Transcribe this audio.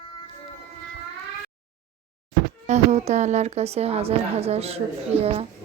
আল্লাহ তাআলার কাছে হাজার হাজার শুকরিয়া।